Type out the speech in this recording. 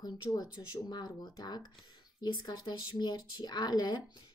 Kończyło, coś umarło, tak? Jest karta śmierci, ale